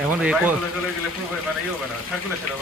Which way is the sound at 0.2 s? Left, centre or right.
Centre.